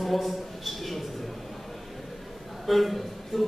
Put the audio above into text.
3000 zł. Koniec.